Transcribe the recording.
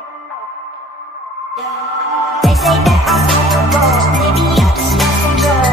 They say that I'm vulnerable, maybe I just lost control.